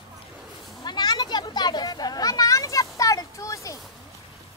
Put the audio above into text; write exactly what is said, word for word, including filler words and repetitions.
మా నాన్న చెప్తాడు, మా నాన్న చెప్తాడు చూసి.